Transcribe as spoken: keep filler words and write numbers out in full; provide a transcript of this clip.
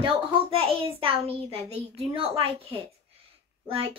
Don't hold their ears down either. They do not like it. Like,